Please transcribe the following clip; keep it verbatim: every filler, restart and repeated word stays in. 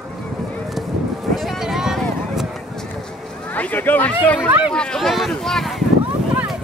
There you go, go, Reese, go, Reese, go, Reese. Come on.